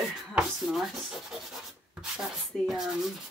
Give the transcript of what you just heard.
That's nice. That's the